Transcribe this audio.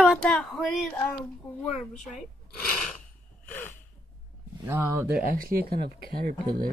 About that hornet worms, right? No, they're actually a kind of caterpillar.